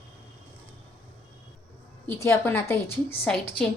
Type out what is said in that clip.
इथे आपण आता ह्याची साईड चेंज.